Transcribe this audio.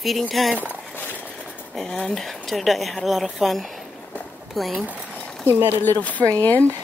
Feeding time, and Jedediah had a lot of fun playing. He met a little friend.